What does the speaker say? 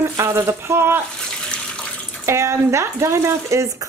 Out of the pot. And that Dymeth is